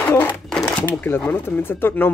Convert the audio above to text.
Como que las manos también se atoran. No.